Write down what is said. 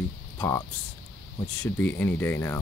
pops, which should be any day now.